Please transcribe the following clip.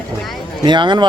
మీ anganwadi.